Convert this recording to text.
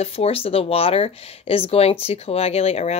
The force of the water is going to coagulate around.